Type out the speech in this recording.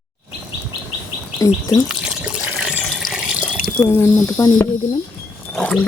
এই তো পরিমাণ মতো পানি দিয়ে দিলাম। এখন।